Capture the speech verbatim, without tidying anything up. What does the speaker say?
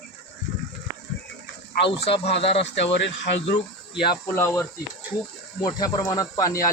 औसा भादा रस्त्यावरील हळद्रुक या पुलावरती खूप मोठ्या प्रमाणात पाणी आले.